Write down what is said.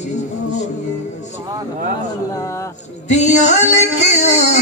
دھیاں لے کے۔